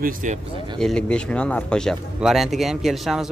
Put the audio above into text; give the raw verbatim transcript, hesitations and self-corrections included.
Besh deyapmiz, aka. Ellik besh million narx qo'yishyapti. Variantiga ham kelishamiz.